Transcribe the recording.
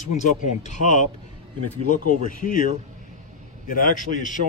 This one's up on top, and if you look over here, it actually is showing.